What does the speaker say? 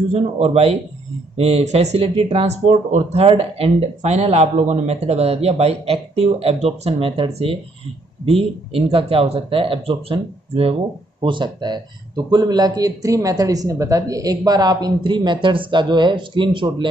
और by facility transport, और third and final आप लोगों ने मेथड बता दिया by active absorption method से भी इनका क्या हो सकता है, एब्जॉर्प्शन जो है वो हो सकता है। तो कुल मिला के ये थ्री मेथड इसने बता दिए। एक बार आप इन थ्री मेथड्स का जो है स्क्रीनशॉट लें।